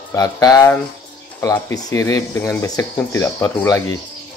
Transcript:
Bahkan pelapis sirip dengan besek pun tidak perlu lagi.